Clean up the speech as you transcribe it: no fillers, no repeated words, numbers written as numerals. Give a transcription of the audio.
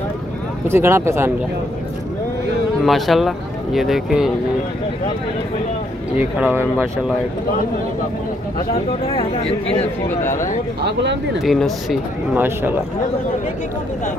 कुछ घना पैसा नहीं माशाल्लाह। ये देखें, ये खड़ा हुआ है माशाल्लाह एक 380 बता रहा है। 380 माशाल्लाह।